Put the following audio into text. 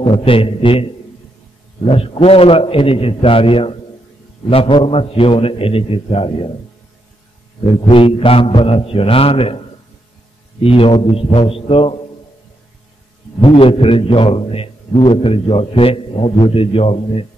Attenti, la scuola è necessaria, la formazione è necessaria. Per cui in campo nazionale io ho disposto 2 o 3 giorni, 2 o 3 giorni, cioè no, 2 o 3 giorni.